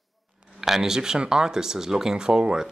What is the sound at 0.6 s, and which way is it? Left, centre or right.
Speech, centre.